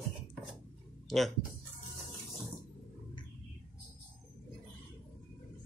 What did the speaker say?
Nha.